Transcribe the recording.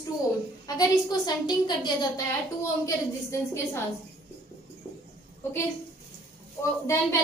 2 ohm. अगर इसको shunting कर दिया जाता है 2 ओम के रेजिस्टेंस के साथ, ओके, then.